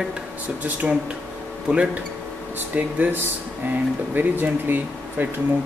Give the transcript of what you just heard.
So just don't pull it, just take this and very gently try to remove.